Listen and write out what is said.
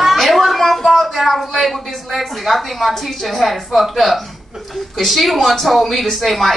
And it wasn't my fault that I was labeled dyslexic. I think my teacher had it fucked up. Because she the one told me to say my